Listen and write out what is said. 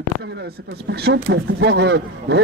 Faire cette inspection pour pouvoir.